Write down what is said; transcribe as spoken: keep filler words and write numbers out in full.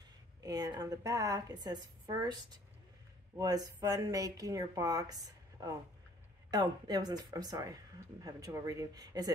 And on the back, it says, first was fun making your box. Oh, oh, it wasn't, I'm sorry. I'm having trouble reading. Is it?